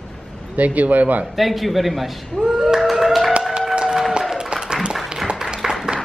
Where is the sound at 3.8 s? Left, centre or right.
Right.